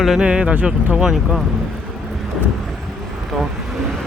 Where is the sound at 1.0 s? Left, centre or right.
Centre.